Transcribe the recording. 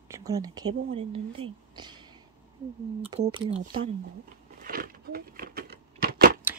지금 그러네, 개봉을 했는데 보호필름 없다는 거.